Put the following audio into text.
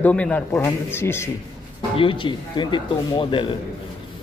Dominar 400cc UG 22 model.